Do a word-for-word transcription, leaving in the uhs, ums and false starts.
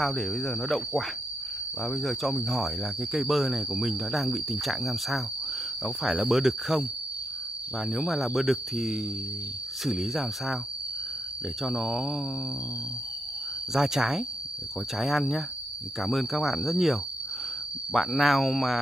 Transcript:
Để bây giờ nó đậu quả. Và bây giờ cho mình hỏi là cái cây bơ này của mình nó đang bị tình trạng làm sao? Nó có phải là bơ đực không? Và nếu mà là bơ đực thì xử lý ra làm sao để cho nó ra trái, để có trái ăn nhá. Cảm ơn các bạn rất nhiều. Bạn nào mà